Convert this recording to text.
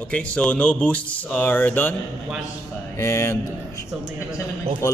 Okay, so no boosts are done, and all